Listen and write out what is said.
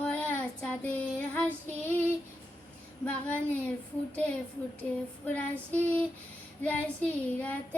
ভরা চাঁদের হাসি, বাগানে ফুটে ফুটে ফুরাশি রাশি রাতে।